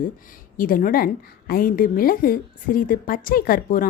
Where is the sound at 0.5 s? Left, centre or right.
Left.